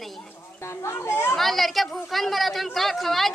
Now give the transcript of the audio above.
नहीं है। हमारे लड़के भूखन मरत, हम का खवाए।